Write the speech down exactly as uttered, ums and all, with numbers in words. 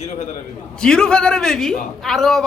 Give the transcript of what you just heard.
Zero ফেদারের baby. Zero ফেদারের baby. আরো।